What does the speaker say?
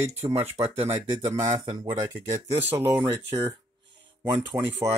Too much, but then I did the math and what I could get. This alone right here, 125.